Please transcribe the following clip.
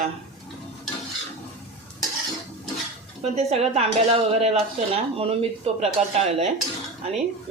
पण ते सगळं तांब्याला वगैरे लागतं ना, म्हणून मी तो प्रकार टाळला आहे. आणि.